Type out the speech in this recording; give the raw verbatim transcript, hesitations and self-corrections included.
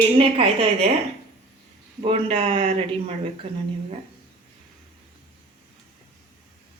ಎಣ್ಣೆ ಕಾಯ್ತಾ ಇದೆ, ಬೋಂಡ ರೆಡಿ ಮಾಡಬೇಕು ನಾನು ಇವಾಗ.